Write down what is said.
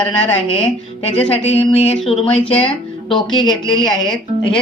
करणार आहे. त्याच्यासाठी मी हे सुरमईचे टोकी घेतलेली आहेत. हे.